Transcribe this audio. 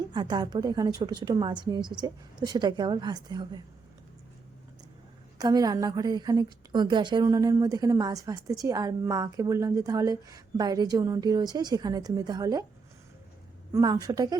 আর তারপরে এখানে ছোট ছোট মাছ নিয়ে এসেছে, তো সেটাকে আবার ভাজতে হবে। তো আমি রান্নাঘরের এখানে গ্যাসের উনুনের মধ্যে এখানে মাছ ভাজতেছি, আর মাকে বললাম যে তাহলে বাইরে যে উনুনটি রয়েছে সেখানে তুমি তাহলে মাংসটাকে।